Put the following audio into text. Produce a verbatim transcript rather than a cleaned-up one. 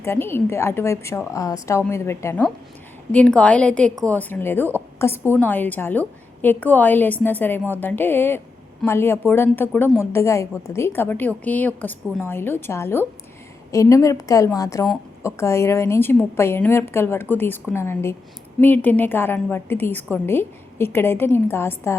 కానీ ఇంకా అటువైపు స్టవ్ మీద పెట్టాను. దీనికి ఆయిల్ అయితే ఎక్కువ అవసరం లేదు, ఒక్క స్పూన్ ఆయిల్ చాలు. ఎక్కువ ఆయిల్ వేసినా సరే ఏమవుతుందంటే మళ్ళీ ఆ పొడంతా కూడా ముద్దగా అయిపోతుంది. కాబట్టి ఒకే ఒక్క స్పూన్ ఆయిల్ చాలు. ఎండుమిరపకాయలు మాత్రం ఒక ఇరవై నుంచి ముప్పై ఎండుమిరపకాయల వరకు తీసుకున్నానండి. మీరు తినే కారాన్ని బట్టి తీసుకోండి. ఇక్కడైతే నేను కాస్త.